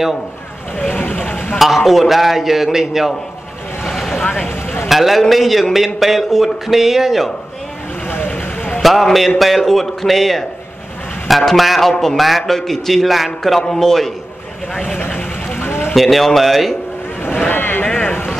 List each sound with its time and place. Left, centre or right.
0.9 s speech: left
1.6 s speech: centre
3.8 s vehicle: centre
4.5 s vehicle: left
4.8 s speech: centre
8.8 s speech: centre
11.9 s speech: centre
12.2 s speech: centre
15.0 s vehicle: left
15.9 s speech: centre
17.5 s a sound: left